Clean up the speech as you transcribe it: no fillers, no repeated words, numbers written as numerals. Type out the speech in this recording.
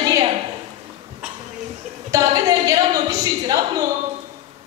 Е. Так, энергия равно, пишите, равно.